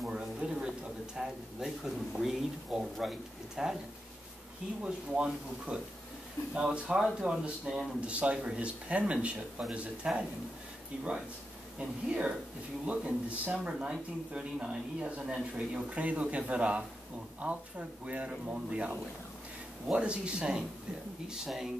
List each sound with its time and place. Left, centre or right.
0.0 s a sound: centre
1.1 s speech: centre
4.8 s speech: centre
12.1 s speech: centre